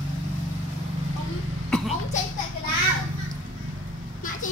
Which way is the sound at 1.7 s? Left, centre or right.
Centre.